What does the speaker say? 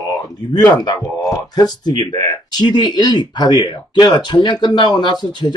리뷰한다고 테스트기인데 GD128이에요. 걔가 촬영 끝나고 나서.